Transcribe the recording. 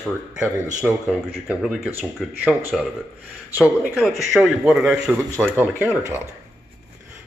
For having the Snowcone, because you can really get some good chunks out of it. So let me kind of just show you what it actually looks like on the countertop.